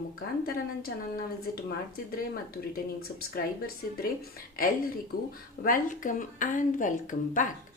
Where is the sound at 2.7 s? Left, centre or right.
Left.